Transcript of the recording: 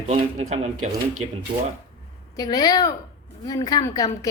ตัวเงินคำกำแก้วเงินเก็บเป็นตัว จักแล้ว เงินคำกำแ